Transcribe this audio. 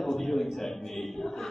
Healing technique.